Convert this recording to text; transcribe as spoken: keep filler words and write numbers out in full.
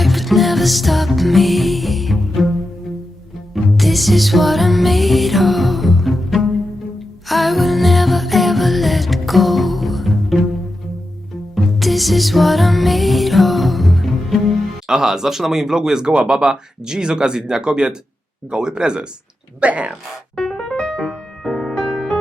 But never stop me. This is what I'm made of. I will never ever let go. This is what I'm made of. Aha, zawsze na moim vlogu jest goła baba, dziś z okazji Dnia Kobiet goły prezes. Bam!